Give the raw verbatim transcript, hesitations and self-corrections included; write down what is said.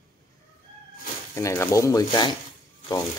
Cái này là bốn mươi cái, còn.